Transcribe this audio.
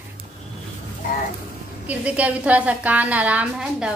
कृति के अभी थोड़ा सा कान आराम है।